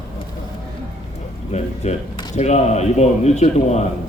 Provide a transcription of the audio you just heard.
네, 이제 제가 이번 일주일 동안.